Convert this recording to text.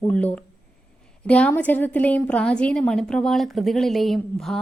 ഉള്ളൂർ. രാമചരിതത്തിലെയും പ്രാചീന മണിപ്രവാള കൃതികളിലെയും